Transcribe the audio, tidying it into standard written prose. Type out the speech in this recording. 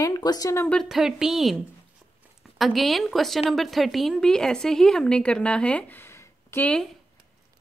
And question number 13, again question number 13 भी ऐसे ही हमने करना है कि।